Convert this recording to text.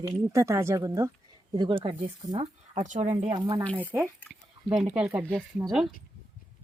ఎంత తాజాగా ఉందో. ఇది కూడా కట్ చేసుకుందాం. అటు చూడండి, అమ్మ నాన్న అయితే బెండకాయలు కట్ చేస్తున్నారు.